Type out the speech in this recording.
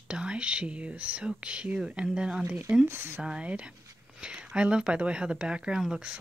Die she used. So cute. And then on the inside, I love, by the way, how the background looks.